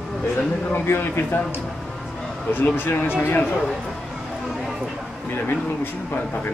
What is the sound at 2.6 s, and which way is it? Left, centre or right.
Speech, left.